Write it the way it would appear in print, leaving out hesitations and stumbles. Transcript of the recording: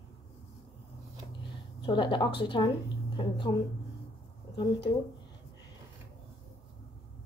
So that the oxygen can come through.